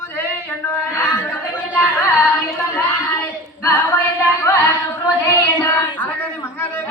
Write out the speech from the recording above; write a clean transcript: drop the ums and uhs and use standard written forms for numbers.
అలాగని మంగాదేవి.